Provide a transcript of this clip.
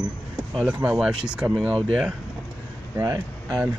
Oh, look at my wife, she's coming out there, right? And